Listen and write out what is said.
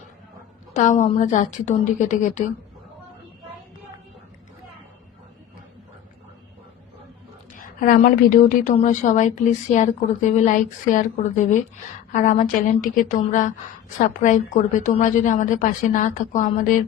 তাও আমরা যাচ্ছি দণ্ডি কেটে কেটে। আর আমার ভিডিওটি তোমরা সবাই প্লিজ শেয়ার করে দেবে, লাইক শেয়ার করে দেবে, আর আমার চ্যানেলটিকে তোমরা সাবস্ক্রাইব করবে। তোমরা যদি আমাদের পাশে না থাকো, আমাদের।